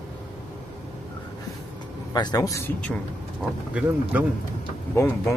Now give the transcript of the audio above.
Mas tem um sítio, ó, grandão. Bom, bom.